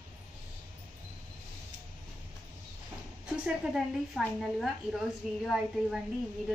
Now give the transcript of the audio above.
చూసారు కదండి, ఫైనల్గా ఈరోజు వీడియో అయితే ఇవ్వండి. ఈ వీడియో.